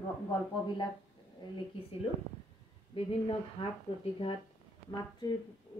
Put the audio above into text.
গল্পবিলাক লিখিছিলোঁ। বিভিন্ন ঘাত প্ৰতিঘাত, মাতৃৰ।